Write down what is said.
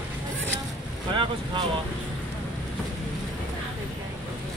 系啊，嗰时靠啊。